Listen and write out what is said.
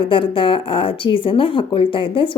ಅರ್ಧ ಅರ್ಧ ಚೀಸನ್ನು ಹಾಕ್ಕೊಳ್ತಾ ಇದ್ದೆ. ಸೊ.